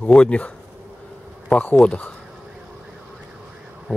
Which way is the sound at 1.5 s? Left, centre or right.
Centre.